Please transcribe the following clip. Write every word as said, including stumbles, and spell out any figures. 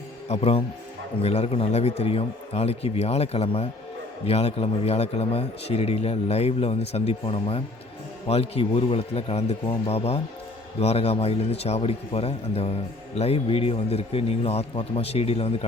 அப்புறம் உங்கள் எல்லாருக்கும் நல்லாவே தெரியும், நாளைக்கு வியாழக்கிழமை வியாழக்கிழமை வியாழக்கிழமை ஷீரடியில் லைவில் வந்து சந்திப்போம். நம்ம பால்கி ஊர்வலத்தில் கலந்துக்குவோம். பாபா துவாரகாமாயிலேருந்து சாவடிக்கு போகிற அந்த லைவ் வீடியோ வந்து இருக்குது. நீங்களும் ஆத்மார்த்தமாக ஷீரடியில் வந்து.